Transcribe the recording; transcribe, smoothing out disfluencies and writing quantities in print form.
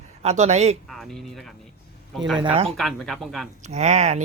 อ่ะตัวไหนอีก นี่แล้วกันนี้ นี่เลยนะ ป้องกันเป็นการป้องกัน อ่า